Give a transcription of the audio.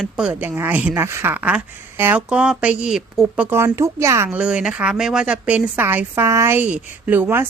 มันเปิดยังไงนะคะ แล้วก็ไปหยิบอุปกรณ์ทุกอย่างเลยนะคะ ไม่ว่าจะเป็นสายไฟ หรือว่า